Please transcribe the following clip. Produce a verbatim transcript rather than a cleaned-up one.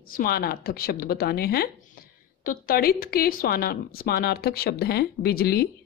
समानार्थक शब्द बताने हैं। तो तड़ित के समानार्थक शब्द हैं बिजली।